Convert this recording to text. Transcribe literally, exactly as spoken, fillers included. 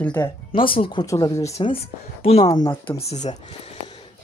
Nasıl kurtulabilirsiniz? Bunu anlattım size.